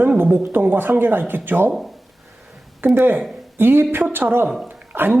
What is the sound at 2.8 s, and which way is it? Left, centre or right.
A woman's voice, right.